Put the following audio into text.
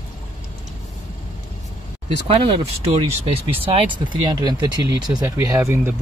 There's quite a lot of storage space besides the 330 liters that we have in the